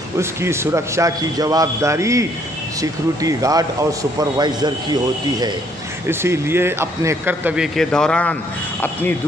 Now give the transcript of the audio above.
उसकी सुरक्षा की जवाबदारी सिक्योरिटी गार्ड और सुपरवाइज़र की होती है। इसीलिए अपने कर्तव्य के दौरान अपनी।